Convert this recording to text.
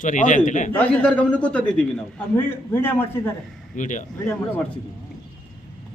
ಇದೆ ಅಂತೇಳಿ. ತಹಸೀಲ್ದಾರ್ ಗಮನಕ್ಕೂ ತಂದಿದ್ದೀವಿ ನಾವು. ವಿಡಿಯೋ ಮಾಡ್ಸಿದ್ದಾರೆ. ವಿಡಿಯೋ. ವಿಡಿಯೋ ಮಾಡಿಸಿದ್ದೀವಿ.